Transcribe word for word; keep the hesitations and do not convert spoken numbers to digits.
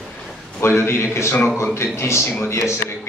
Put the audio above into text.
Voglio dire che sono contentissimo di essere qui.